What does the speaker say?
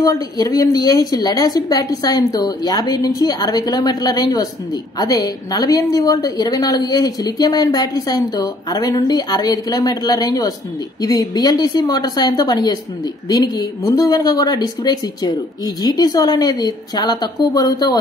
Volt 28 AH lead acid battery సాయంతో 50 నుంచి 60 కిలోమీటర్ల రేంజ్ వస్తుంది. అదే 48 volt 24 AH lithium ion battery సాయంతో 60 నుండి 65 కిలోమీటర్ల రేంజ్ వస్తుంది. ఇది BLDC motor సాయంతో పనిచేస్తుంది. దీనికి ముందు వెనుక కూడా డిస్క్ బ్రేక్స్ ఇచ్చారు. ఈ GT soul అనేది చాలా తక్కువ బరువుతో.